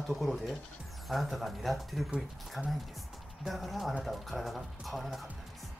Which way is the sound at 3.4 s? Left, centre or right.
Centre.